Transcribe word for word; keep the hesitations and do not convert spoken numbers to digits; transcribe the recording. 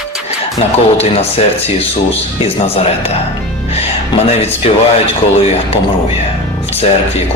Наколотий на серці Ісус із Назарета. Мене відспівають, коли помру я, в церкві.